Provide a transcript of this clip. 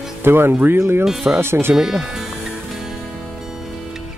Det var en real eel, 40 cm.